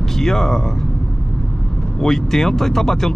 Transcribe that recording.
Aqui a 80 e tá batendo.